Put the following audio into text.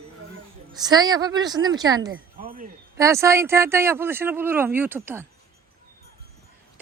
Sen yapabilirsin değil mi kendin? Tabii. Ben sana internetten yapılışını bulurum YouTube'dan.